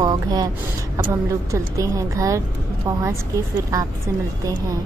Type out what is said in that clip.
Fog है। अब हम लोग चलते हैं घर, पहुंच के फिर आपसे मिलते हैं।